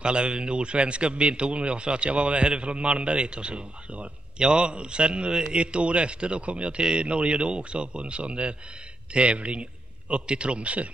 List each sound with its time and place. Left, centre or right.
0.0 s a man's voice: right